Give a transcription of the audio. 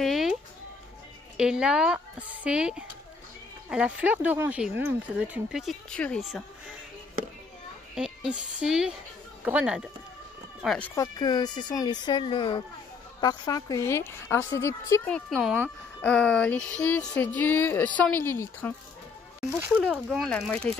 Et là, c'est à la fleur d'oranger. Ça doit être une petite tuerie, ça. Et ici, grenade. Voilà, je crois que ce sont les seuls parfums que j'ai. Alors, c'est des petits contenants. Hein. Les filles, c'est du 100 ml. Hein. J'aime beaucoup leurs gants, là. Moi, je les